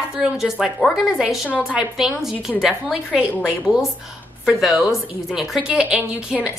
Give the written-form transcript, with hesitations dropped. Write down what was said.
Bathroom, just like organizational type things, you can definitely create labels for those using a Cricut, and you can